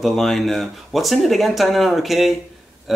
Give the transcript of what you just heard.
The line, what's in it again, 900K?